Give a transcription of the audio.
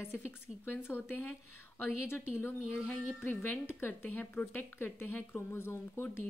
Specific sequence होते हैं और ये जो टीलोमियर है ये प्रिवेंट करते हैं, प्रोटेक्ट करते हैं क्रोमोसोम को डी।